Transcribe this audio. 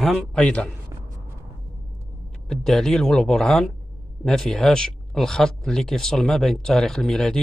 أيضا بالدليل والبرهان ما فيهاش الخط اللي كيفصل ما بين التاريخ الميلادي.